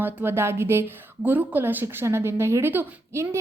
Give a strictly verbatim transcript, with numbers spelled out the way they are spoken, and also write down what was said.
ಮಹತ್ವದ್ದಾಗಿದೆ. ಗುರುಕುಲ ಶಿಕ್ಷಣದಿಂದ ಹಿಡಿದು ಇಂದಿನ.